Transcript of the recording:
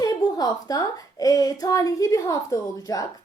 Bu hafta talihli bir hafta olacak.